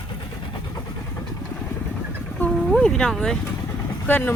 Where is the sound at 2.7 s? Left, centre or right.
Centre.